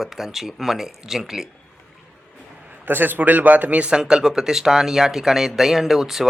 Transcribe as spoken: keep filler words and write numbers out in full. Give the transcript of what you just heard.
पथकांची मने जिंकली. तसेच पुढील बातमी, संकल्प प्रतिष्ठान या ठिकाणी दहीहंडी उत्सव.